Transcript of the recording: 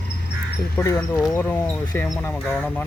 இப்படி வந்து ஒவ்வொரு விஷயமும் நம்ம கவனமாக.